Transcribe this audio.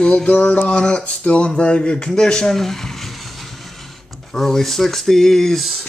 A little dirt on it, still in very good condition. Early 60s.